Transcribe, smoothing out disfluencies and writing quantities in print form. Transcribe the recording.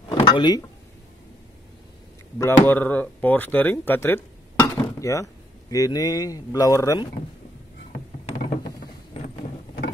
Oli, blower power steering cartridge ya. Ini blower rem.